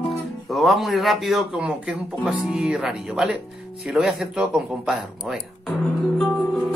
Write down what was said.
Pero va muy rápido, como que es un poco así rarillo, ¿vale? Si lo voy a hacer todo con compás de rumbo, venga.